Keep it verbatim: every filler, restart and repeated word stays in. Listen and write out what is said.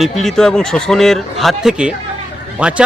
নিপীড়িত এবং শোষণের হাত থেকে বাঁচা।